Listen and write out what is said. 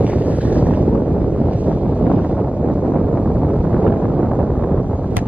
(no speech)